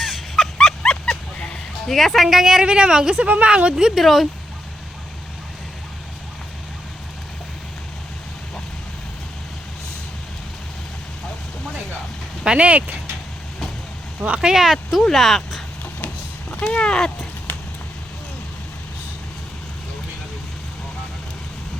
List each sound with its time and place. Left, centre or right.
0.0 s dog: centre
1.9 s speech: centre
4.0 s speech: centre
12.5 s speech: right
14.2 s speech: right
14.4 s speech: centre
16.7 s speech: centre